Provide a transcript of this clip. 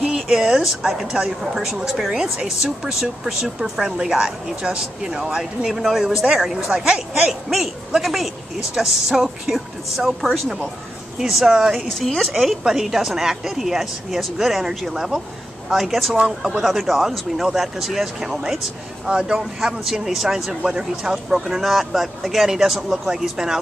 He is, I can tell you from personal experience, a super, super, super friendly guy. He just, you know, I didn't even know he was there, and he was like, hey, hey, me, look at me. He's just so cute and so personable. He is 8, but he doesn't act it. He has a good energy level. He gets along with other dogs. We know that because he has kennel mates. Haven't seen any signs of whether he's housebroken or not, but again, he doesn't look like he's been out.